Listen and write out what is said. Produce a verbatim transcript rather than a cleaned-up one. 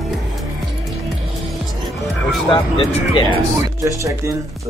First stop, get some gas. Just checked in.